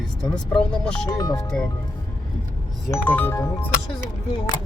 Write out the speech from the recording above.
Та несправна машина в тебе. Я кажу, да ну це щось.